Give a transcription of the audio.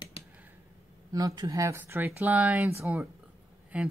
Not to have straight lines and